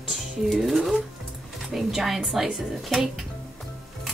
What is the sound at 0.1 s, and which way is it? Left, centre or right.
Music, centre.